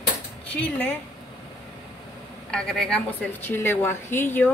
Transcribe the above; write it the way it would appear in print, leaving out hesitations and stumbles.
Chile. Agregamos el chile guajillo.